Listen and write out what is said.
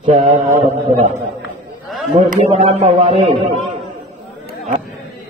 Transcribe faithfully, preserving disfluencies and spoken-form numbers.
चार पंद्रह। मुर्गी बनाम मवारे।